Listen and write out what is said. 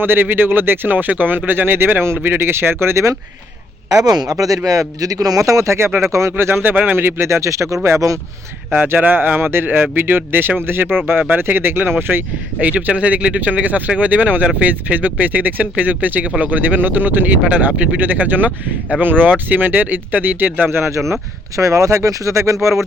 আমাদের এই ভিডিওগুলো দেখছেন অবশ্যই কমেন্ট করে জানিয়ে দেবেন এবং ভিডিওটিকে শেয়ার করে দেবেন। এবং আপনাদের যদি কোনো মতামত থাকে আপনারা কমেন্ট করে জানাতে পারেন, আমি রিপ্লাই দেওয়ার চেষ্টা করব। এবং যারা আমাদের ভিডিও দেশ এবং দেশের বাইরে থেকে দেখলেন অবশ্যই ইউটিউব চ্যানেল থেকে দেখলে ইউটিউব চ্যানেলকে সাবস্ক্রাইব করে দেবেন এবং যারা ফেসবুক পেজ থেকে দেখছেন ফেসবুক পেজটিকে ফলো করে দেবেন নতুন নতুন ইট ভাটার আপডেট ভিডিও দেখার জন্য এবং রড, সিমেন্টের ইত্যাদি ইটের দাম জানার জন্য। তো সবাই ভালো থাকবেন, সুস্থ থাকবেন। পরবর্তী।